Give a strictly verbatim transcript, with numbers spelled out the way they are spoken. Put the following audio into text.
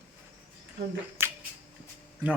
అంతే.